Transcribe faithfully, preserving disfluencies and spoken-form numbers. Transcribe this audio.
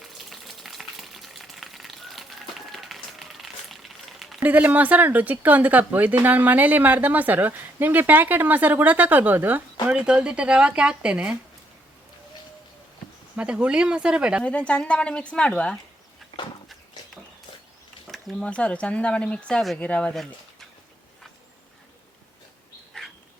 ಇದರಲ್ಲಿ ಮೊಸರುಂಟು, ಚಿಕ್ಕ ಒಂದು ಕಪ್ಪು. ಇದು ನಾನು ಮನೆಯಲ್ಲಿ ಮಾಡಿದ ಮೊಸರು. ನಿಮಗೆ ಪ್ಯಾಕೆಟ್ ಮೊಸರು ಕೂಡ ತಗೊಳ್ಬೋದು. ನೋಡಿ, ತೊಳೆದಿಟ್ಟ ರವಾಕ್ಕೆ ಹಾಕ್ತೇನೆ. ಮತ್ತು ಹುಳಿ ಮೊಸರು ಬೇಡ. ಇದನ್ನು ಚಂದ ಮಾಡಿ ಮಿಕ್ಸ್ ಮಾಡುವ. ಈ ಮೊಸರು ಚಂದ ಮಾಡಿ ಮಿಕ್ಸ್ ಆಗಬೇಕು ಈ ರವಾದಲ್ಲಿ.